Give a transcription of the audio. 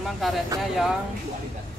Memang karetnya yang